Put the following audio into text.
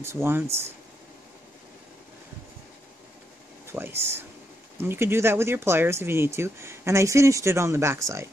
Once, twice. And you can do that with your pliers if you need to. And I finished it on the back side.